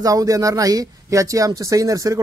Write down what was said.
जाऊ देणार नाही, याची आमच्या सई नर्सरीकडून.